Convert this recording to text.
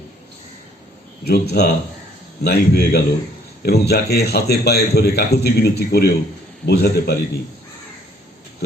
যোদ্ধা নাই হয়ে গেল এবং যাকে হাতে পায়ে ধরে কাকুতি মিনতি করেও বোঝাতে পারিনি।